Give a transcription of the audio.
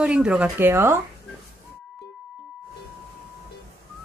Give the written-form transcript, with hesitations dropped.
Curing 들어갈게요.